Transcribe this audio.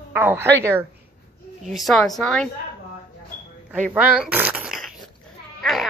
Oh, hey there. You saw a sign? Are you violent?